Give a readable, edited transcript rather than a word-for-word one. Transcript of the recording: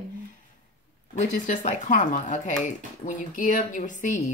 Which is just like karma, okay? When you give, you receive.